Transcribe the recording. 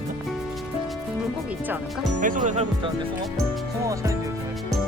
물고기 있지 않을까? 해수에 살고 있다는데 숭어? 숭어가 차린대 요즘에.